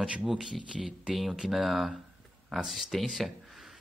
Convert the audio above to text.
Notebook que tenho aqui na assistência.